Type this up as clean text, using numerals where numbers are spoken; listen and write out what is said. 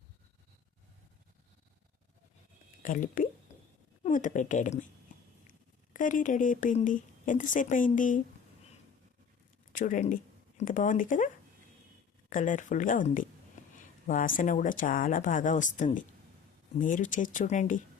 కలిపి మూత పెట్టేయడమే. Curry ready అయిపోయింది. ఎంతసేపు అయింది చూడండి, ఎంత బాగుంది కదా, కలర్ఫుల్గా ఉంది. వాసన కూడా చాలా బాగా వస్తుంది. మీరు చేసి చూడండి.